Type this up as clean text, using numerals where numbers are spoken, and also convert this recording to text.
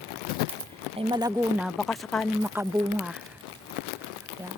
Ay malago na, baka sakaling makabunga. Kaya.